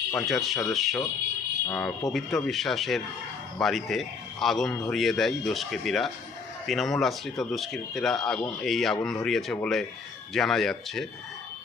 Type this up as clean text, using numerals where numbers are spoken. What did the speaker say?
পঞ্চায়েত সদস্য পবিত্র বিশ্বাসের বাড়িতে আগুন ধরিয়ে দেয় দুষ্কৃতীরা। তৃণমূল আশ্রিত দুষ্কৃতীরা আগুন ধরিয়েছে বলে জানা যাচ্ছে।